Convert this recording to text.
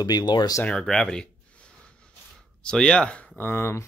Be lower center of gravity. So yeah,